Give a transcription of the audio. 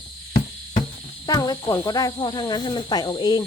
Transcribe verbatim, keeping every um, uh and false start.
ตั้งไว้ก่อนก็ได้พ่อถ้างั้นให้มันไต่ออกเอง